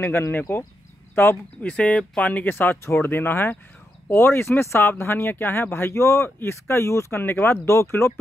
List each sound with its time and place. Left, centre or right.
0.0 s speech: left
1.6 s speech: left
2.5 s speech: left